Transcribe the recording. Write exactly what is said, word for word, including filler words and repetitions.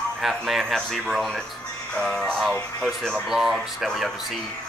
Half man, half zebra on it. Uh, I'll post it in my blogs, that way y'all can see.